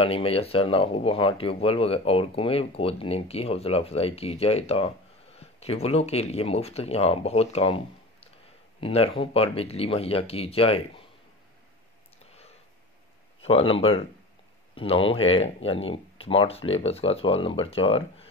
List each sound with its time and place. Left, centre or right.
0.0 s speech: left
8.8 s speech: left
13.4 s speech: left